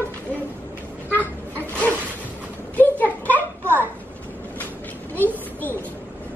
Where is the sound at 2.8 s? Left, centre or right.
Left.